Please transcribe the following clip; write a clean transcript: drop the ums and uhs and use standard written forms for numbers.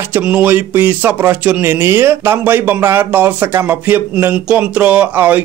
ជំនួយពីសប្បុរសជននានា ដើម្បីបម្រើដល់សកម្មភាពនិងគាំទ្រឲ្យ។